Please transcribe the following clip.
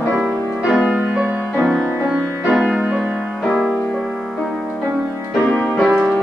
(no speech)